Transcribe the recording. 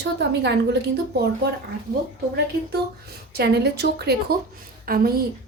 তো আমি গানগুলো কিন্তু পরপর আনবো, তোমরা কিন্তু চ্যানেলে চোখ রেখো। আমি।